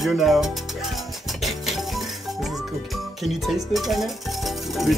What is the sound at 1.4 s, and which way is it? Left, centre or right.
Music, centre.